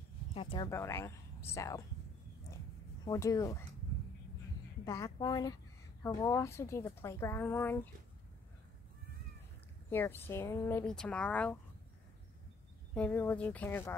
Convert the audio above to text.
that they're building. So we'll do back one, but we'll also do the playground one here soon, maybe tomorrow. Maybe we'll do kindergarten.